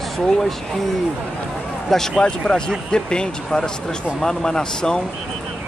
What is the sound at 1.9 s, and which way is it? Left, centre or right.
Speech, centre.